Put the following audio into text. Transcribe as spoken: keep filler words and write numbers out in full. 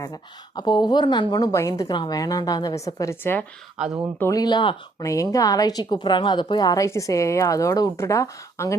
அப்போ ஒவ்வொரு நண்பனும் பயந்துக்கிறான், வேணாண்டா அந்த விஷப்பரிச்சை, அது உன் தொழிலா, உன்னை எங்கே ஆராய்ச்சி கூப்பிட்றாங்களோ அதை போய் ஆராய்ச்சி செய்யா, அதோட விட்டுடா, அங்கே.